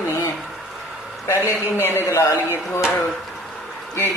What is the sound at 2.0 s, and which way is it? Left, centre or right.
Speech, left.